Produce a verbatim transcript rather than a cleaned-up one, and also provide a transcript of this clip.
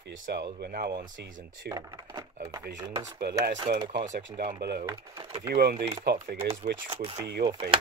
For yourselves. We're now on season two of Visions, but let us know in the comment section down below if you own these pop figures, which would be your favorite.